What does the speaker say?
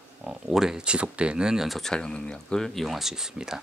오래 지속되는 연속 촬영 능력을 이용할 수 있습니다.